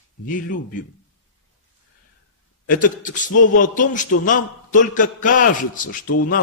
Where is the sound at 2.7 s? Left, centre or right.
Left.